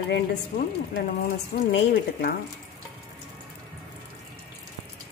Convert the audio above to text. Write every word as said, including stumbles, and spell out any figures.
ரெண்டு ஸ்பூன் இல்லைன்னா மூணு ஸ்பூன் நெய் விட்டுக்கலாம்.